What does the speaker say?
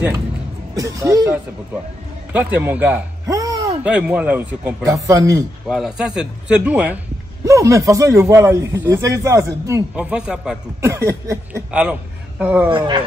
Tiens, ça c'est pour toi. Toi, tu es mon gars. Toi et moi, là, on se comprend. Gafani. Voilà, ça c'est doux, hein. Non, mais de toute façon, je vois là, je sais que ça, c'est doux. On voit ça partout. Allons. Oh.